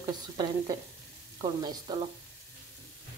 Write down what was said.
Che si prende col mestolo.